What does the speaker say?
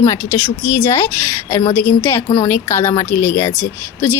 মাটিটা শুকিয়ে যায়, এর মধ্যে কিন্তু এখন অনেক কাদা মাটি লেগে আছে। তো যে